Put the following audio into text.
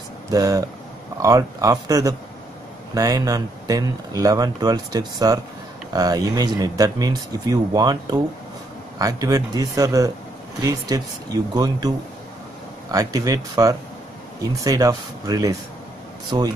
The after the 9 and 10, 11, 12 steps are imaginary. That means if you want to activate, these are the three steps you going to activate for inside of relays. So.